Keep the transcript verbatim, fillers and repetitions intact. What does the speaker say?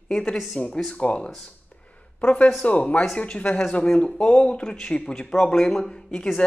entre cinco escolas. Professor, mas se eu estiver resolvendo outro tipo de problema e quiser